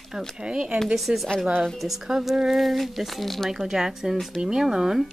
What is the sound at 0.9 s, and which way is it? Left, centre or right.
Speech, centre.